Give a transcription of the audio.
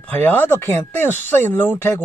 ဘုရားသခင်သင့်စိတ်နှလုံးထဲက